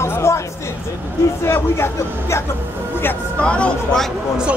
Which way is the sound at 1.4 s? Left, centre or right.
Left.